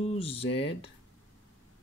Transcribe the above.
2z.